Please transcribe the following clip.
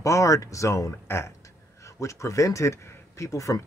Barred Zone Act, which prevented people from